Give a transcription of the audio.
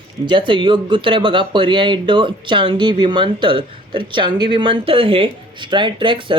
ज्याचं योग्य उत्तर आहे बघा पर्याय ड, चांगी विमानतळ. तर चांगी विमानतळ हे स्कायट्रॅक्स.